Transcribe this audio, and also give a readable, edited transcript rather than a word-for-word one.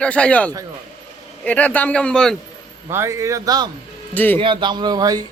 এটা শাহিওয়াল। এটার দাম কেমন বলেন? ভাই এটার দাম? জি। এটার দাম হলো ভাই।